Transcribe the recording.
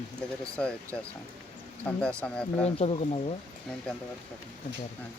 బెదిరిస్తా ఇచ్చేస్తాం, చంపేస్తాం ఎక్కడ. నువ్వేం చదువుకున్నావు? నేను 10th వరకు చదివాను. 10th వరకు.